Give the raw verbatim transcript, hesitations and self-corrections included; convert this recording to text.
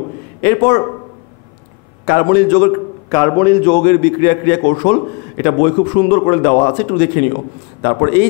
এরপর কার্বনিল যৌগের কার্বনিল যৌগের বিক্রিয়া ক্রিয়া কৌশল, এটা বই খুব সুন্দর করে দেওয়া আছে, একটু দেখে নিও। তারপর এই।